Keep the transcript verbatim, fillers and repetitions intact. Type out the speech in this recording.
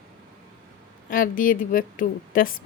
আর দিয়ে দিব একটু তেজপাতা।